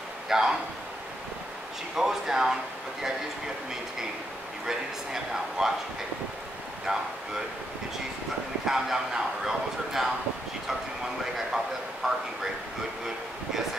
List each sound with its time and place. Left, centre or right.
0.3 s speech: centre
2.0 s speech: centre
4.6 s speech: centre
6.9 s speech: centre
8.6 s speech: centre
11.3 s speech: centre